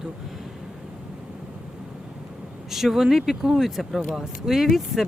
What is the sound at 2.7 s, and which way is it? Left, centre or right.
Speech, centre.